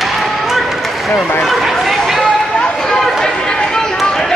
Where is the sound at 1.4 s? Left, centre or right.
Centre.